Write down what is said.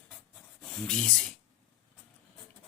Bisi.